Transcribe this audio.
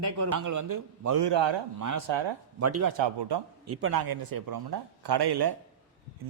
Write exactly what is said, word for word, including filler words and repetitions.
நாங்கள் வந்து வயிறார மனசார வடிவாக சாப்பிட்டோம். இப்போ நாங்கள் என்ன செய்ய போகிறோம்னா கடையில்.